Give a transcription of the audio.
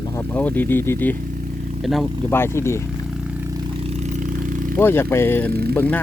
นะครับเอาดีดีดีดี เป็นนโยบายที่ดี โอ้ยอยากไปเบิ่งหน้า